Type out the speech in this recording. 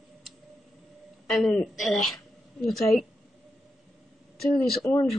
And then you take two of these orange.